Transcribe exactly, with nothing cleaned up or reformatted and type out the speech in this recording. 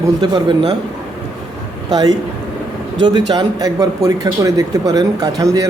ভুলতে পারবেন না। তাই যদি চান একবার পরীক্ষা করে দেখতে পারেন কাঁঠাল দিয়ে।